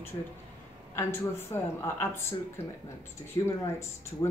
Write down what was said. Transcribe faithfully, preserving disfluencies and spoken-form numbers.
And to affirm our absolute commitment to human rights, to women.